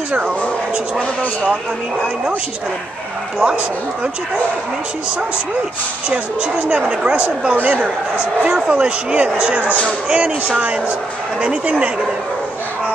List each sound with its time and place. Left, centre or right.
6.0 s speech: right
8.5 s speech: right